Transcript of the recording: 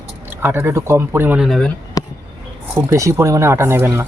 আটাটা একটু কম পরিমাণে নেবেন, খুব বেশি পরিমাণে আটা নেবেন না।